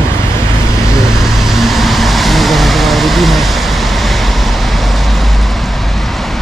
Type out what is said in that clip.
Иногда называю рябиной.